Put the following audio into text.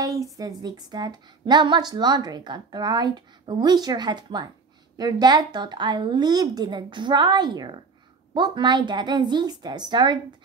Said Zeke's dad. Not much laundry got dried, but we sure had fun. Your dad thought I lived in a dryer. Both my dad and Zeke's dad started